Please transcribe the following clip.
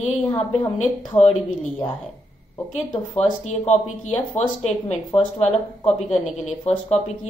ये यहाँ पे हमने थर्ड भी लिया है। ओके, तो फर्स्ट ये कॉपी किया, first statement first वाला कॉपी करने के लिए फर्स्ट कॉपी किया।